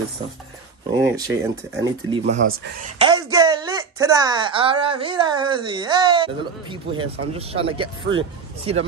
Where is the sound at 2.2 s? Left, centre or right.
Right.